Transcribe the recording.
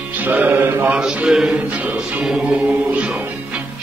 Przebacz tym, co służą.